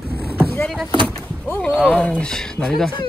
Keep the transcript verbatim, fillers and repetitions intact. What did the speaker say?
이 자리가 오호. 아, 씨, 난리다.